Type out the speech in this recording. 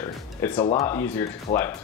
It's a lot easier to collect.